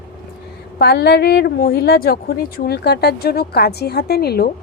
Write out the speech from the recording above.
পার্লারের মহিলা যখনই চুল কাটার জন্য কাঁচি হাতে নিল,